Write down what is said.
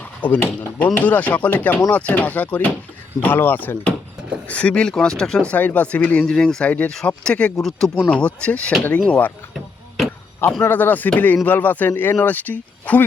অভিনন্দন। বন্ধুরা, সকলে কেমন আছেন? আশা করি ভালো আছেন। Civil construction site বা সিভিল ইঞ্জিনিয়ারিং সাইটের সবথেকে গুরুত্বপূর্ণ হচ্ছে শ্যাটারিং ওয়ার্ক। আপনারা যারা সিভিলে ইনভলভ আছেন, এই নলেজটি খুবই